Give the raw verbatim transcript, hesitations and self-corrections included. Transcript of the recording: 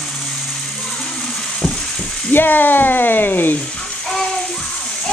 Yay!